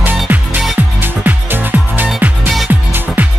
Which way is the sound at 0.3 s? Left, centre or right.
Right.